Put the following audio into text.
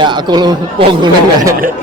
အကုန်လုံးပေါ်ကုန်လိမ့်မယ်။